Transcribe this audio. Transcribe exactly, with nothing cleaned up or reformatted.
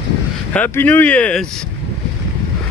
Happy New Year's!